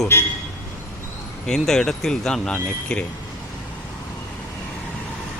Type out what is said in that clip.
இந்த இடத்தில்தான் நான் நிற்கிறேன்.